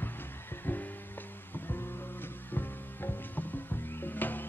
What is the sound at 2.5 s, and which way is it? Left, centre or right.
Music, left.